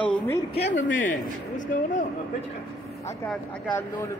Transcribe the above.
Oh, me, the cameraman. What's going on? I got on the